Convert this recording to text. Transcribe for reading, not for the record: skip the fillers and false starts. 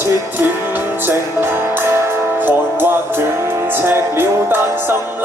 徹恬靜，寒或暖，赤了丹心。